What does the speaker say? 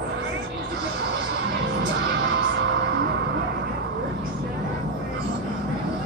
(no speech)